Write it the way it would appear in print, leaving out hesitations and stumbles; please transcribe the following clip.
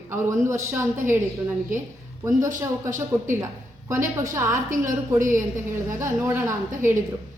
ಅವ್ರು ಒಂದು ವರ್ಷ ಅಂತ ಹೇಳಿದರು ನನಗೆ. ಒಂದು ವರ್ಷ ಅವಕಾಶ ಕೊಟ್ಟಿಲ್ಲ. ಕೊನೆ ಪಕ್ಷ 6 ತಿಂಗಳಾದ್ರು ಕೊಡಿ ಅಂತ ಹೇಳಿದಾಗ ನೋಡೋಣ ಅಂತ ಹೇಳಿದರು.